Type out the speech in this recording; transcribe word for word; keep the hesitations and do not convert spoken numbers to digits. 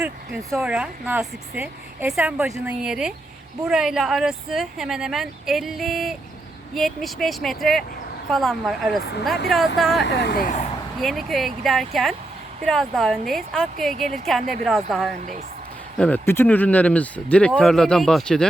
kırk gün sonra nasipse Esen Bacı'nın yeri burayla arası hemen hemen elli yetmiş beş metre falan var arasında. Biraz daha öndeyiz. Yeniköy'e giderken biraz daha öndeyiz. Akköy'e gelirken de biraz daha öndeyiz. Evet, bütün ürünlerimiz direkt tarladan, Organik. bahçeden.